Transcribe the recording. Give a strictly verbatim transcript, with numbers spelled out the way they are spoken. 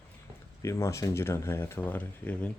Bir maşın girən həyəti var evin.